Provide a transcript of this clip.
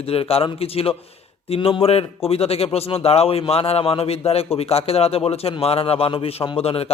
বিদ্রোহের কারণ কী ছিল? 3 নম্বরের কবিতা থেকে প্রশ্ন, দাঁড়াও ওই মানহারা মানবীর দ্বারে কবি কাকে দাঁড়াতে বলেছেন? মানহারা মানবীর সম্বোধনের।